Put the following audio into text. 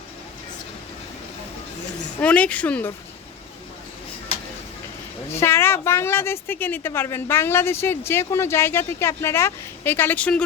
অনেক সুন্দর। সারা বাংলাদেশ থেকে নিতে পারবেন, বাংলাদেশের যে কোনো জায়গা থেকে আপনারা এই কালেকশনগুলো।